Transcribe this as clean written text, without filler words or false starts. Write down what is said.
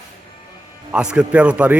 আজকে 13 তারিখ।